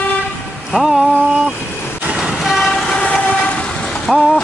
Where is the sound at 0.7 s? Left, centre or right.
Centre.